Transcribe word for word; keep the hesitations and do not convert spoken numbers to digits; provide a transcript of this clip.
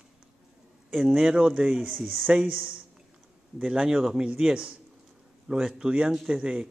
Enero dieciséis del año dos mil diez, los estudiantes de